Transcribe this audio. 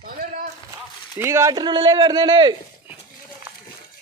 തീ കാട്ടിനുള്ളിലേക്ക് കിടന്നേണേ.